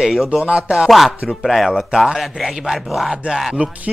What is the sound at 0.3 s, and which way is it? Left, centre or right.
Speech, centre.